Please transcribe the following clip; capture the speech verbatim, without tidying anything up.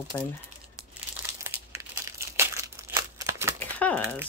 Open because